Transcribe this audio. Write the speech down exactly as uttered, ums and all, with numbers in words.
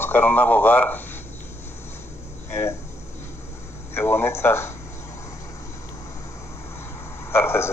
Buscar un nuevo hogar. Miren, qué bonitas. Artes.